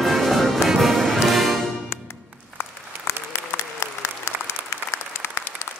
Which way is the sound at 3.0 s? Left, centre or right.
Left.